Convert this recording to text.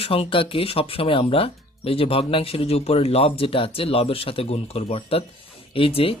সংখ্যাকে সবসময় আমরা এই যে ভগ্নাংশের যে উপরের লব যেটা আছে লবের সাথে গুণ করব, অর্থাৎ এই যে